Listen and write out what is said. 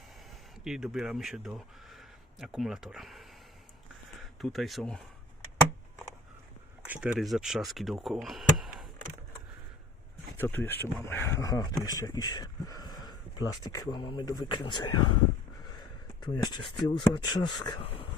I dobieramy się do akumulatora. Tutaj są cztery zatrzaski dookoła. Co tu jeszcze mamy? Aha, tu jeszcze jakiś plastik chyba mamy do wykręcenia. Tu jeszcze z tyłu zatrzask.